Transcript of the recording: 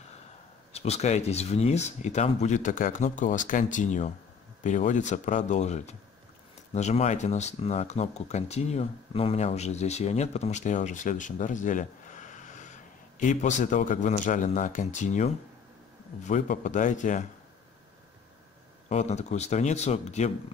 Спускаетесь вниз, и там будет такая кнопка у вас Continue. Переводится «Продолжить». Нажимаете на кнопку Continue, но у меня уже здесь ее нет, потому что я уже в следующем, да, разделе. И после того, как вы нажали на Continue, вы попадаете вот на такую страницу, где